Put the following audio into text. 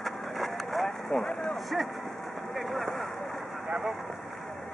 来ない。